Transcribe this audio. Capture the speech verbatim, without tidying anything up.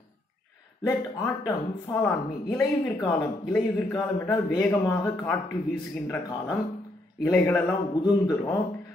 Let autumn fall on me. இலையுதிர் காலம். இலையுதிர் காலம் என்றால் வேகமாக காற்று வீசுகின்ற காலம், இலைகளெல்லாம் உதிர்ந்துரும்.